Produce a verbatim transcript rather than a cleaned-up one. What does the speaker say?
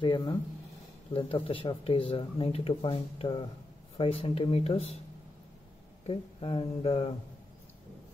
Three millimeters. Length of the shaft is uh, ninety-two point five centimeters. Okay, and uh,